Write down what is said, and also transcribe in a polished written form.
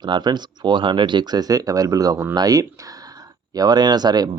Friends. 400 chicks అయితే అవైలబుల్గా ఉన్నాయి. ఎవరైనా సరే.